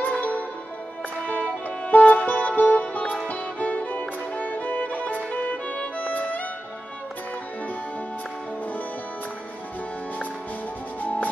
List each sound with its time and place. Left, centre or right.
0.0 s music: left
3.3 s violin: left
5.9 s music: left